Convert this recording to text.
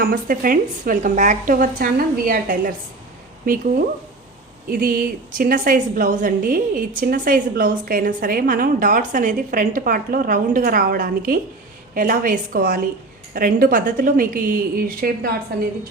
నమస్తే friends, welcome back to our channel VR Tailors. మీకు ఇది చిన్న సైజ్ బ్లౌజ్ అండి. ఈ చిన్న సైజ్ బ్లౌజ్కైనా సరే మనం డాట్స్ అనేది ఫ్రంట్ పార్ట్లో రౌండ్గా రావడానికి ఎలా వేసుకోవాలి, రెండు పద్ధతులు మీకు ఈ షేప్ డాట్స్ అనేది.